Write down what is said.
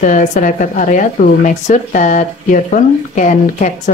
the selected area to make sure that your phone can capture.